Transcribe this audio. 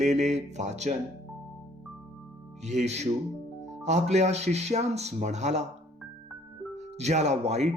वाचन. येशू आपल्या शिष्यांस म्हणाला, ज्याला वाईट.